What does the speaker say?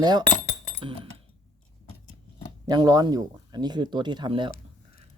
แล้ว ยังร้อนอยู่ อันนี้คือตัวที่ทำแล้ว